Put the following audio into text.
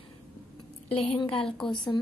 లెహెంగాల కోసం.